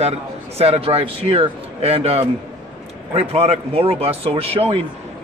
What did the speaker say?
SATA drives here, and great product, more robust. So we're showing